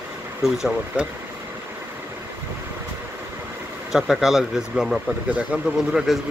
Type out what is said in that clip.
খুবই চমৎকার। চারটা কালার ড্রেসগুলো আমরা আপনাদেরকে দেখালাম। তো বন্ধুরা, ড্রেসগুলো।